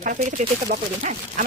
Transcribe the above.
খারাপ হয়ে গেছে, পেজটা ব্লক করে দিন। হ্যাঁ।